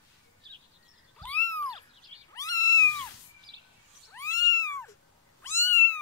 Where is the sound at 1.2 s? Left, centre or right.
Centre.